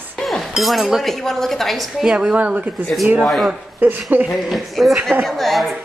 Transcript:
Yeah. We want to look at. You want to look at the ice cream? Yeah, we want to look at this beautiful. It's white. This, Hey, it's vanilla.